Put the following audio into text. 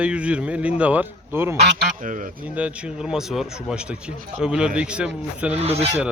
120 Linda var. Doğru mu? Evet. Linda çin kırması var şu baştaki. Öbürleri de ikisi bu senenin bebesi herhalde.